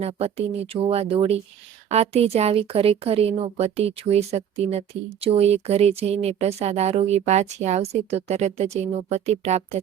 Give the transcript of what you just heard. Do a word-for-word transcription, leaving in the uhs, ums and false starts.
પતિને જોવા દોડી. આથી જ આવી. ખરેખર એનો પતિ જોઈ શકતી નથી. જો એ ઘરે જઈને પ્રસાદ આરોગી પાછી આવશે તો તરત જ એનો પતિ પ્રાપ્ત.